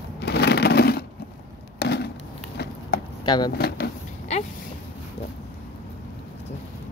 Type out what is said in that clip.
Ik heb hem. Echt? Ja.